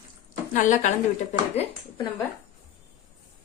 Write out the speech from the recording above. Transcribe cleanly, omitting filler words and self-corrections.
நல்லா கலந்து விட்ட பிறகு இப்போ நம்ம